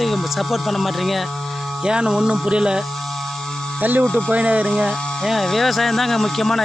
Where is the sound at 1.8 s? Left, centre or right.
Centre.